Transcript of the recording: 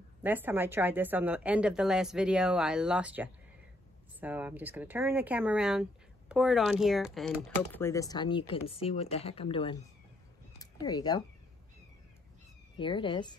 Last time I tried this on the end of the last video, I lost you. So I'm just going to turn the camera around, pour it on here, and hopefully this time you can see what the heck I'm doing. There you go. Here it is.